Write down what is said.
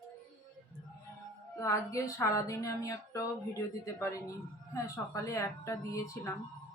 তো আজকে সারাদিনে আমি একটাও ভিডিও দিতে পারিনি। হ্যাঁ, সকালে একটা দিয়েছিলাম।